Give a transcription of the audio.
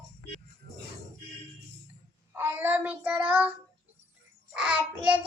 Hello મિત્રો, આટલે.